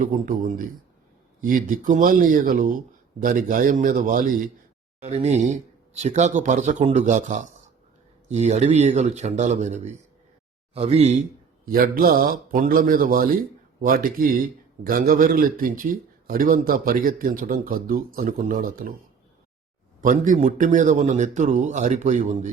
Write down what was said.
కుంటూ ఉంది. ఈ దిక్కుమాలిన ఈగలు దాని గాయం మీద వాలి దానిని చికాకు పరచకుండుగాక. ఈ అడవి ఈగలు చండాలమైనవి. అవి ఎడ్ల పొండ్ల మీద వాలి వాటికి గంగవెర్రులెత్తించి అడివంతా పరిగెత్తించడం కద్దు అనుకున్నాడు అతను. పంది ముట్టి మీద ఉన్న నెత్తురు ఆరిపోయి ఉంది.